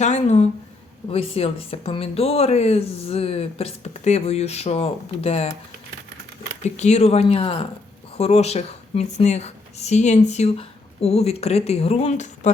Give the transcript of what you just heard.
Звичайно, висіялися помідори з перспективою, що буде пікірування хороших міцних сіянців у відкритий ґрунт.